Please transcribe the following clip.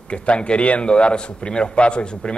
Que están queriendo dar sus primeros pasos y sus primeros